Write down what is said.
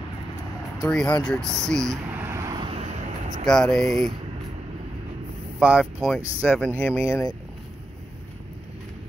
300C. It's got a 5.7 Hemi in it.